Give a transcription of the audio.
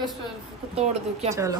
तोड़ दूं क्या? चलो।